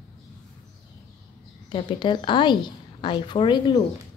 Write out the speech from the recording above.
Capital I, I for igloo.